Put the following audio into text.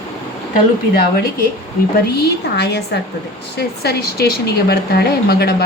ತಲುಪಿದ ಅವಳಿಗೆ ವಿಪರೀತ ಆಯಾಸ ಆಗ್ತದೆ. ಸರಿ, ಸ್ಟೇಷನಿಗೆ ಬರ್ತಾಳೆ. ಮಗಳ.